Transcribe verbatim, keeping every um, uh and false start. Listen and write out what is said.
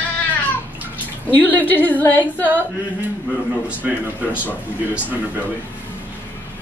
You lifted his legs up? Mm-hmm. Let him know to stand up there so I can get his underbelly.